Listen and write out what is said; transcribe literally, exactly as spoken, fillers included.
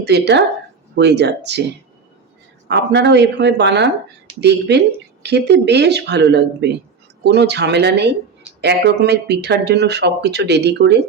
এটা হয়ে যাচ্ছে। আপনারাও এভাবে বানান, দেখবেন খেতে বেশ ভালো লাগবে। কোনো ঝামেলা নেই। এক রকমের পিঠার জন্য সব কিছু রেডি করে।